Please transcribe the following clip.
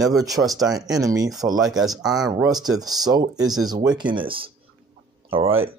Never trust thine enemy, for like as iron rusteth, so is his wickedness. All right.